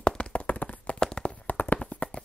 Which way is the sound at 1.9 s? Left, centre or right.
Left.